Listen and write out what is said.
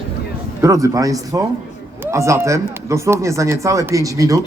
Drodzy Państwo, a zatem dosłownie za niecałe 5 minut.